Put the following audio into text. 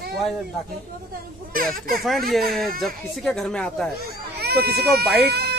तो फ्रेंड ये जब किसी के घर में आता है तो किसी को बाइट।